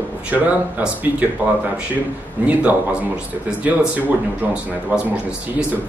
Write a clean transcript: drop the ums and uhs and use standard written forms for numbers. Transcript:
Вчера спикер Палаты общин не дал возможности это сделать. Сегодня у Джонсона эта возможность есть.